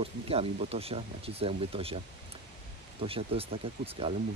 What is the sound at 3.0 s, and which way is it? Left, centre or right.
Speech, centre.